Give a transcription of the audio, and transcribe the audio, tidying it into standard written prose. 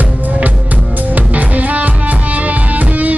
(no speech)